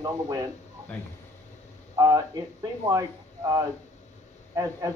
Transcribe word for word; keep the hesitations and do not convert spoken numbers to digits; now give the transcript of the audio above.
On the win. Thank you. Uh, it seemed like uh, as, as